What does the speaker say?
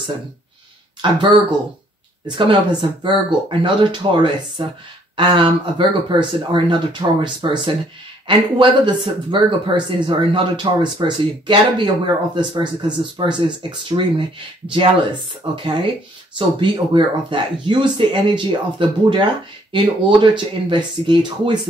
A Virgo. It's coming up as a Virgo, another Taurus, a Virgo person or another Taurus person. And whether this Virgo person is or another Taurus person, you gotta be aware of this person because this person is extremely jealous, okay? So be aware of that. Use the energy of the Buddha in order to investigate who is